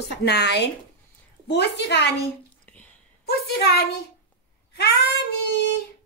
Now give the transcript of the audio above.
Nein. Wo ist die Rani? Wo ist die Rani? Rani!